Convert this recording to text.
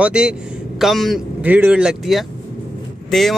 बहुत ही कम भीड़ वीड़ लगती है। देव।